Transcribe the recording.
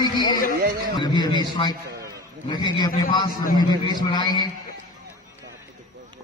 अभी अभी स्ट्राइक रखेंगे अपने पास, अभी अभी क्रीज पर आए हैं।